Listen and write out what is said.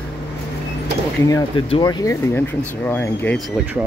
Walking out the door here, the entrance of Orion Gates Electronics.